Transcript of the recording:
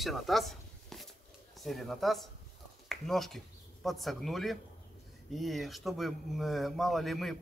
На таз. Сели на таз. Ножки подсогнули. И чтобы мало ли мы